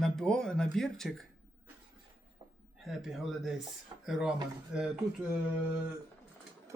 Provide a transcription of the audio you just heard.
Набірчик. Happy Holidays Roman. Тут.